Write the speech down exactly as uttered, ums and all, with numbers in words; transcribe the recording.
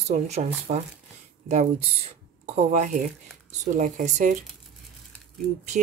Stone transfer that would cover here. So like I said, you peel.